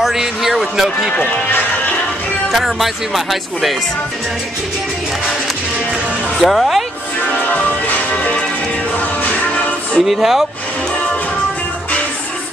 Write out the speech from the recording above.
Party in here with no people. Kind of reminds me of my high school days. You alright? You need help?